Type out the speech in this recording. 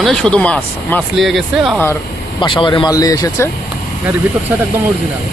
মানে শুধু মাছ মাছ নিয়ে গেছে আর বাসাবাড়ির মাল নিয়ে এসেছে। গাড়ির ভিতর সাইড একদম অরিজিনাল।